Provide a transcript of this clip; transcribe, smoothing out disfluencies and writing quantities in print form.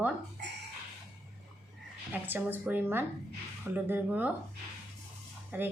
1 চামচ পরিমাণ হলুদের গুঁড়ো। আর।